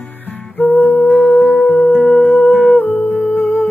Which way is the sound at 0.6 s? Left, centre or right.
Left.